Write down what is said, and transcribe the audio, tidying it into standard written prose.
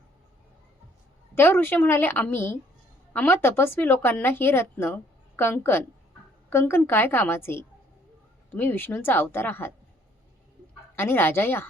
तेव्हा ऋषी म्हणाले, आम्हा तपस्वी लोकांना हे रत्न कंकण कंकण काय कामाचे? तुम्ही विष्णूंचा अवतार आहात आणि राजाही आहात.